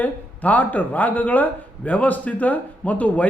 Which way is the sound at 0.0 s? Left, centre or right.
Left.